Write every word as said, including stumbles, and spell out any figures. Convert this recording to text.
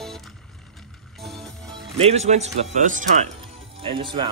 Mavis wins for the first time in this round.